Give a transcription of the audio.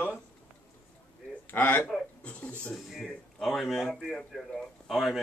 Yeah. All right. Yeah. All right, man. I'll be up there, though. All right, man.